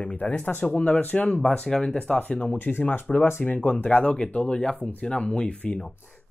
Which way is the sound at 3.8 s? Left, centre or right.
Left.